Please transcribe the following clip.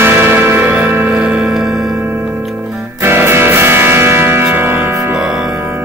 To an end, time flown.